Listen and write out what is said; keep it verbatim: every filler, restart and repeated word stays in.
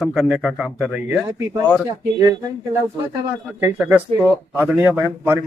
करने का काम कर रही है। और ये अट्ठाईस अगस्त को आदरणीय बहन कुमारी।